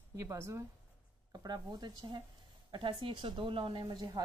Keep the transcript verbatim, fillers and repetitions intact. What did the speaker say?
ये बाजू है, कपड़ा बहुत अच्छा है। अठासी एक सौ दो लॉन है, मुझे हाथ।